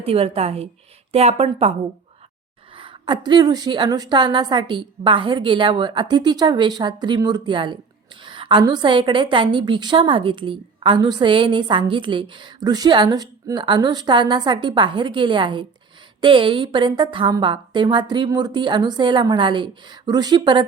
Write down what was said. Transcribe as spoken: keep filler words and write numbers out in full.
पतिव्रता आहे ते आपण पाहू. अत्री ऋषी अनुष्ठानासाठी बाहेर गेल्यावर अतिथीच्या वेशात त्रिमूर्ती आले. अनुसयेकडे त्यांनी भिक्षा मागितली. अनुसयेने सांगितले, ऋषी अनुष् अनुष्ठानासाठी बाहेर गेले आहेत, ते येईपर्यंत थांबा. तेव्हा त्रिमूर्ती अनुसयेला म्हणाले, ऋषी परत.